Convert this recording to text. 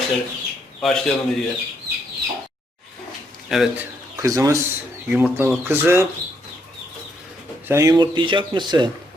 Başlayalım videoya. Evet, kızımız yumurtlama. Kızım, sen yumurtlayacak mısın?